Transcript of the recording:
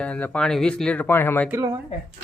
અને પાણી 20 લીટર પાણી અમારે કેટલું હોય?